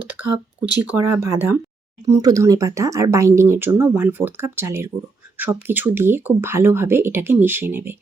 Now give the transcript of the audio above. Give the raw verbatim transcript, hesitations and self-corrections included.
Cup কুচি করা বাদাম, এক মুঠো ধনে পাতা আর বাইন্ডিংয়ের জন্য one fourth cup চালের গুঁড়ো। সব কিছু দিয়ে খুব ভালোভাবে এটাকে মিশিয়ে নেবে।